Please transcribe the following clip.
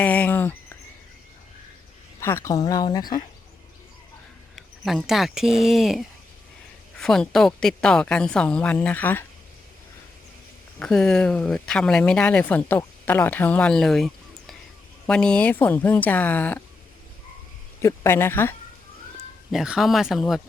ง ผักของเรานะคะ หลังจากที่ ฝนตกติดต่อกัน2 วันนะคะ คือทำอะไรไม่ได้เลยฝนตกตลอดทั้งวันเลย วันนี้ฝนเพิ่งจะ หยุดไปนะคะ เดี๋ยวเข้ามาสำรวจ